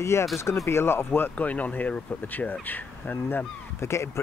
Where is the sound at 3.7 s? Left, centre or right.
Left.